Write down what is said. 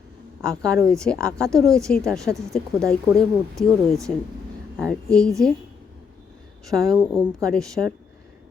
আঁকা রয়েছে, আঁকা তো রয়েছেই, তার সাথে সাথে খোদাই করে মূর্তিও রয়েছেন। আর এই যে স্বয়ং ওমকারেশ্বর।